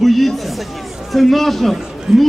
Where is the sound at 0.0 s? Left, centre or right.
Centre.